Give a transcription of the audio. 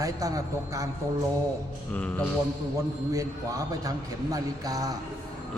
ช้ตั้งแต่ตัวกลางตัวโล จะวนเวียนขวาไปทางเข็มนาฬิกา